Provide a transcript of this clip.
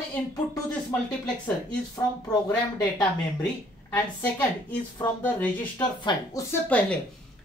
Input to this multiplexer is from program data memory and second is from the register file. उससे पहले